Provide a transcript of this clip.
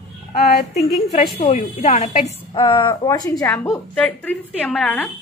Thinking fresh for you, ഇതാണ് pets washing shampoo, 350 ml ആണ്.